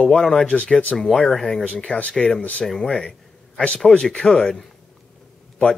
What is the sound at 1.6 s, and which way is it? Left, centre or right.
Speech, left.